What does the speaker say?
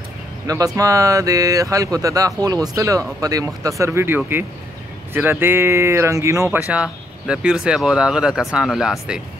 نو بس ما د خلکو ته دا خول غوښتل په دې مختصر ویډیو کې چې د دې رنګینو په شا د پیر صاحب او د هغه د کسانو لاس دی.